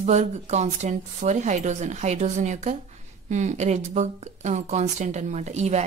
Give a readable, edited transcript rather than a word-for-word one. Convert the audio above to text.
Rydberg constant for hydrogen, hydrogen యొక్క Rydberg constant అనమాట. ఈ.